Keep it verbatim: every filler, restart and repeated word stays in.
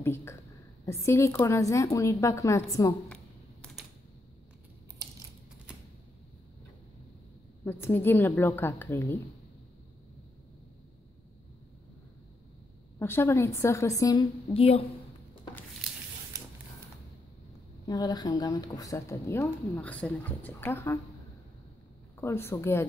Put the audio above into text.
להדביק. הסיליקון הזה הוא נדבק מעצמו. מצמידים לבלוק האקרילי. ועכשיו אני אצטרך לשים דיו. אני אראה לכם גם את קופסת הדיו, אני מאחסנת את זה ככה. כל סוגי